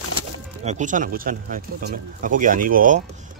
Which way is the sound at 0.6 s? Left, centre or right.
Right.